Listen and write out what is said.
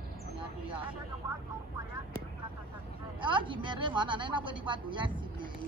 Ọ ya do ya. Ọ ji mẹ rre emwa na, na wẹ ne I wa do ya si mẹ.